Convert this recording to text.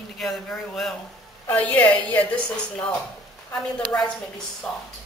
Together very well. Yeah, this is not. I mean, the rice may be soft.